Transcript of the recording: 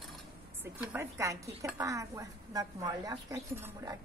Isso aqui vai ficar aqui, que é pra água, na que molhar, ficar aqui no buraco.